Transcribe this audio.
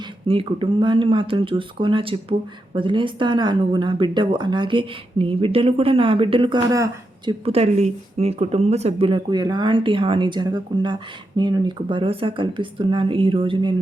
నీ కుటుంబాన్ని మాత్రం చూసుకోనా చెప్పు? వదిలేస్తానా? నువ్వు నా బిడ్డవు, అలాగే నీ బిడ్డలు కూడా నా బిడ్డలు కారా చెప్పు తల్లి. నీ కుటుంబ సభ్యులకు ఎలాంటి హాని జరగకుండా నేను నీకు భరోసా కల్పిస్తున్నాను. ఈరోజు నేను.